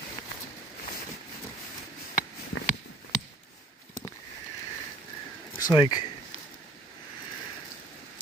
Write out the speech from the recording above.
Looks like